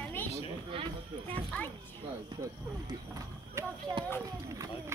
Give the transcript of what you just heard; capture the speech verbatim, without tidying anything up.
Stai, stai.